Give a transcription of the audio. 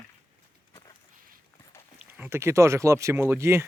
Такі теж хлопці молоді.